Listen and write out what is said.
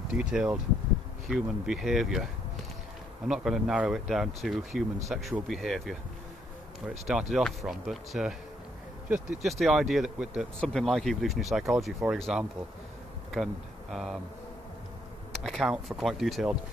Detailed human behavior. I'm not going to narrow it down to human sexual behavior, where it started off from, but just the idea that something like evolutionary psychology, for example, can account for quite detailed